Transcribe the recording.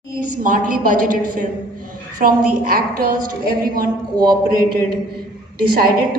Smartly budgeted film, from the actors to everyone cooperated, decided to.